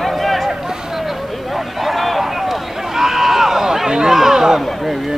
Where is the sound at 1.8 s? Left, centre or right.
Centre.